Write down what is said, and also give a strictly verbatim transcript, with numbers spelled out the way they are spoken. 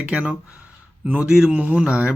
কেন? নদীর মোহনায়।